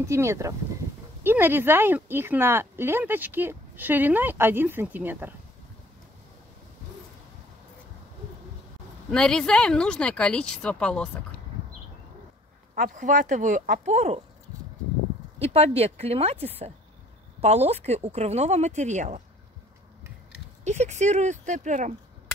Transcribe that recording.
Сантиметров. И нарезаем их на ленточки шириной 1 сантиметр. Нарезаем нужное количество полосок. Обхватываю опору и побег клематиса полоской укрывного материала и фиксирую степлером.